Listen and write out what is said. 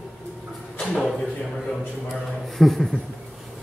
You love the camera, don't you, Marley?